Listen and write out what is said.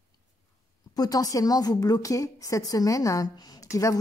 potentiellement vous bloquer cette semaine, qui va vous